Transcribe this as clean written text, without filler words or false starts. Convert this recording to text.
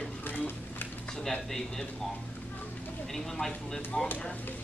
Improve so that they live longer. Anyone like to live longer?